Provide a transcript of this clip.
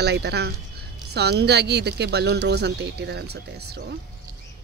ಈ ಥರ. ಸೊ ಹಂಗಾಗಿ ಇದಕ್ಕೆ ಬಲೂನ್ ರೋಸ್ ಅಂತ ಇಟ್ಟಿದ್ದಾರೆ ಅನ್ಸುತ್ತೆ ಹೆಸರು.